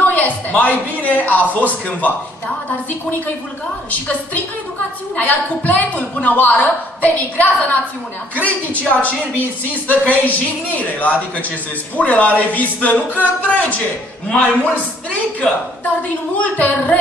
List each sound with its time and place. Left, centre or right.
0.0 s a man's voice: left
3.9 s a woman's voice: left
16.3 s a woman's voice: left